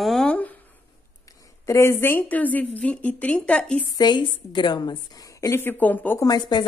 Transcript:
336 gramas. Ele ficou um pouco mais pesado.